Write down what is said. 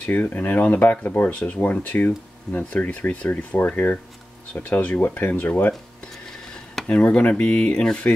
2, and then on the back of the board it says 1, 2, and then 33, 34 here. So it tells you what pins are what. And we're going to be interfacing.